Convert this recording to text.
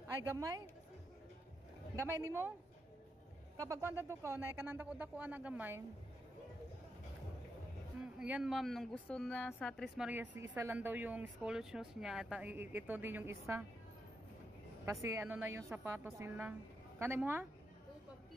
Ay, gamay. Gamay nimo? Kapag kuan to ka na kanang dako-dako ana gamay. Yan ma'am, nung gusto na sa Tres Marias, isa lang daw yung school shoes niya at ito din yung isa. Kasi ano na yung sapatos nila. Kanay mo ha?